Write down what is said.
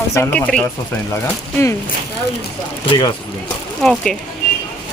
థౌసండ్కి three. Colours వస్తాయి ఇలాగా. Three colours వస్తుంది. ఓకే.